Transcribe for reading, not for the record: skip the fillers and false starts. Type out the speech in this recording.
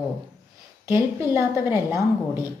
കെൽപ്പില്ലാത്തവരെല്ലാം കൂടി.